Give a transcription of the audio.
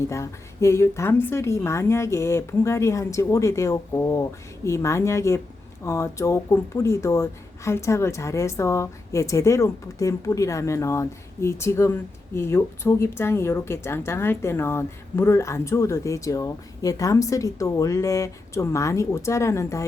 예, 요 담슬이 만약에 분갈이 한 지 오래되었고 이 만약에 조금 뿌리도 활착을 잘해서 예, 제대로 된 뿌리라면은 이 지금 이 속입장이 이렇게 짱짱할 때는 물을 안 주어도 되죠. 예, 담슬이 또 원래 좀 많이 옷자라는.